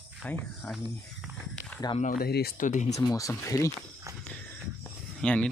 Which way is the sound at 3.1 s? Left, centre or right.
Left.